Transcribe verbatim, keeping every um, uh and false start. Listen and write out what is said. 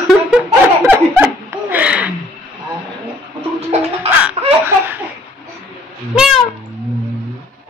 Meow.